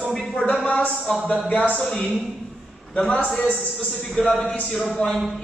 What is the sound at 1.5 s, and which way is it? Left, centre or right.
Speech, left.